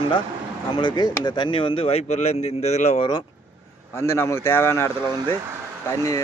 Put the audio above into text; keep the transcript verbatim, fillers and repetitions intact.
நம்மளுக்கு இந்த தண்ணி வந்து வைப்பரில் இந்த இந்த இதில் வரும். வந்து நமக்கு தேவையான இடத்துல வந்து தண்ணி.